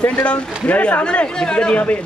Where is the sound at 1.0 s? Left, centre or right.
Left.